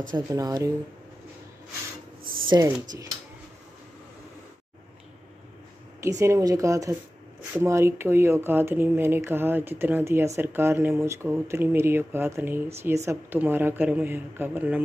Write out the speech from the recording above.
साथ बना रही हूँ सहरी जी। किसी ने मुझे कहा था तुम्हारी कोई औकात नहीं, मैंने कहा जितना दिया सरकार ने मुझको उतनी मेरी औकात नहीं, ये सब तुम्हारा कर्म है, वरना।